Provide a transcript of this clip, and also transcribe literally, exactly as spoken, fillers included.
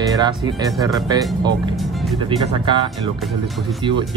Erasing F R P, OK. Si te fijas acá en lo que es el dispositivo,